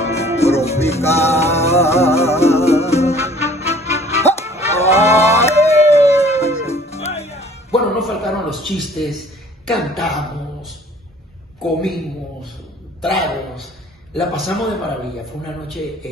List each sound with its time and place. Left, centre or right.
0.0 s music: left
7.7 s a sound: centre
9.7 s speech: centre
13.0 s a man's voice: centre